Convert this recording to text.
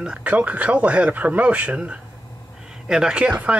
Coca-Cola had a promotion, and I can't find